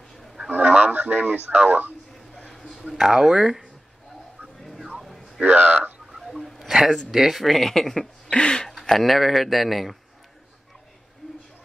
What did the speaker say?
My mom's name is Awa. Hour? Yeah. That's different. I never heard that name.